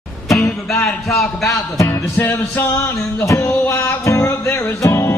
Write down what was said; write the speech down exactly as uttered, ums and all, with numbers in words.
Everybody talk about the, the seventh son in the whole wide world. There is only.